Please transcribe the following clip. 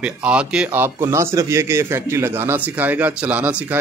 पे आके आपको ना सिर्फ ये कि ये फैक्ट्री लगाना सिखाएगा, चलाना सिखाएगा।